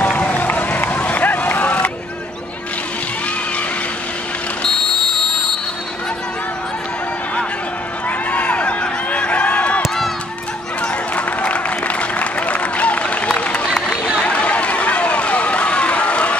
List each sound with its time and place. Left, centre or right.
0.0 s run: left
8.3 s a sound: left
9.8 s run: centre
10.8 s applause: left
14.2 s run: left